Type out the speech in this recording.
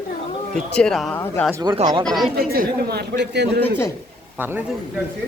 తెచ్చారా? గ్లాసులు కూడా కావాలి, పర్లేదు.